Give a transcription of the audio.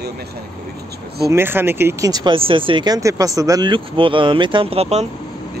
Yo'q, mexanika, ikkinchi pozitsiya. Bu mexanika ikkinchi pozitsiyasi ekan, tepasida lyuk bor, metan, propan.